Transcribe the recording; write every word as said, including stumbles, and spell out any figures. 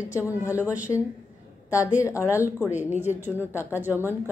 যেমন ভালোবাসেন, তাদের আড়াল করে নিজের জন্য টাকা জমান।